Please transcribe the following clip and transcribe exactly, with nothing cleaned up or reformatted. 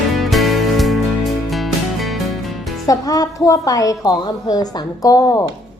สภาพทั่วไปของอำเภอสามโก้